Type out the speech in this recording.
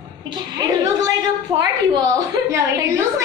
We can hang it. It looks like a party wall. No, it looks